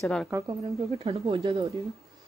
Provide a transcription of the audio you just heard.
चला रखा कमरे में, क्योंकि ठंड बहुत ज़्यादा हो रही है।